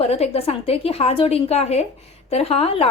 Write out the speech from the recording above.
परत एकदा सांगते की हा जो डिंक आहे तर हा.